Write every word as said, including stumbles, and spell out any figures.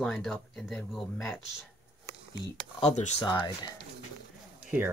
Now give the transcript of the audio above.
Lined up, and then we'll match the other side here.